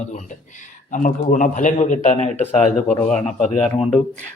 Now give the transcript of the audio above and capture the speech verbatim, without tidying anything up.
കൊണ്ട് നമ്മൾക്ക് ഗുണഫലങ്ങൾ കിട്ടാനായിട്ട് സാധ്യത കുറവാണ്. അപ്പോൾ അത് കാരണം കൊണ്ട്.